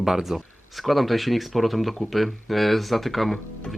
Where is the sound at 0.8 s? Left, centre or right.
Centre.